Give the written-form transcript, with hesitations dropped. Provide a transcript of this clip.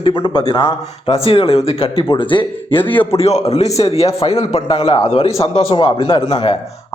சென்டிமெண்ட்டும் பார்த்தீங்கன்னா ரசிகர்களை வந்து கட்டி போட்டுச்சு. எது எப்படியோ ரிலீஸ் தேதியை ஃபைனல் பண்ணிட்டாங்களா, அது வரைக்கும் சந்தோஷமா அப்படின்னு தான் இருந்தாங்க.